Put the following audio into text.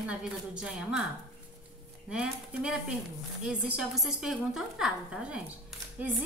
Na vida do Can Yaman? Né? Primeira pergunta. Existe, vocês perguntam, eu trago, tá, gente?